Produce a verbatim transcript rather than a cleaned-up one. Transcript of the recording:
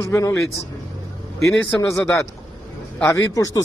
Službeno lice. I nisam na zadatku. A vi, pošto